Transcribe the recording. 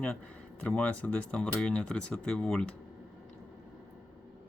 Тримається десь там в районі 30 вольт.